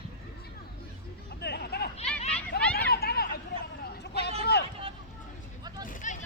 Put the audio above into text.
안돼. 나가 나가 나가 나가. 조금 앞으로.